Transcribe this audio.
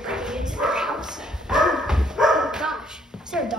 Into their house. Oh gosh, is there a dog?